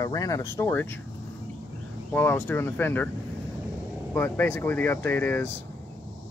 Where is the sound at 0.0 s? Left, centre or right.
Centre.